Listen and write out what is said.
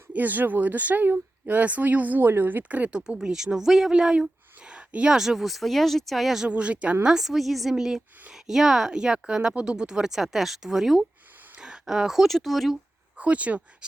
Із живою душею, свою волю відкрито публічно виявляю. Я живу своє життя, я живу життя на своїй землі. Я, як на подобу творця, теж творю. Хочу — творю, хочу.